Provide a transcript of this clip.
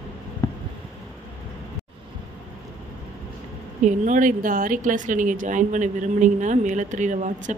என்னோட இந்த ஆரி கிளாஸில் நீங்கள் ஜாயின் பண்ண விரும்புனீங்கன்னா மேலே தெரிகிற வாட்ஸ்அப்.